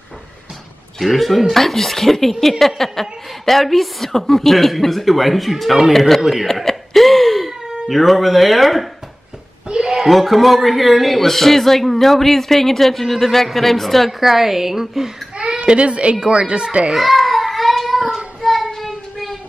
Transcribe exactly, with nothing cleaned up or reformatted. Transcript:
Seriously? I'm just kidding. Yeah. That would be so mean. I was gonna say, why didn't you tell me earlier? You're over there? Yeah. Well, come over here and eat with us. She's like, nobody's paying attention to the fact that I'm still crying. It is a gorgeous day.